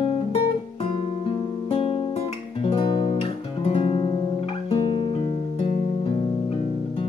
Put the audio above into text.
(no speech)